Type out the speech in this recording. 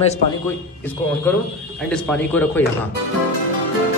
मैं इस पानी को इसको ऑन करूँ एंड इस पानी को रखो यहाँ।